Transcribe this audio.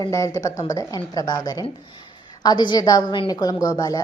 2019 N Prabhakaran. ആദ്യ ജേതാവ് വെണ്ണിക്കുളം ഗോപാല.